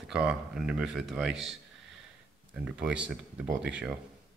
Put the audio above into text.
The car and remove the device and replace the body shell.